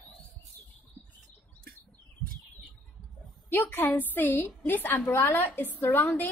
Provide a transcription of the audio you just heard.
You can see this umbrella is surrounded.